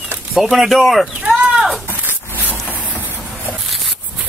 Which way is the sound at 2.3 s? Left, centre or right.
Left.